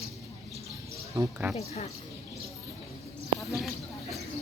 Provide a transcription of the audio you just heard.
เอากลับ จังค่ะ กลับมา